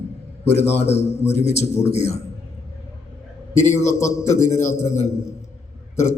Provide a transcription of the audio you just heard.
ഒരു നാട് ഒരുമിച്ച് കൂടുകയാണ്. ഇനിയുള്ള 10 ദിനരാത്രങ്ങൾ.